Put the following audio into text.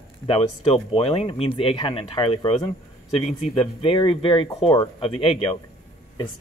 That was still boiling means the egg hadn't entirely frozen. So if you can see, the very, very core of the egg yolk is